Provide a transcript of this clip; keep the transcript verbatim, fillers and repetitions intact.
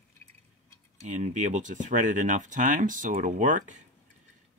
and be able to thread it enough times so it'll work.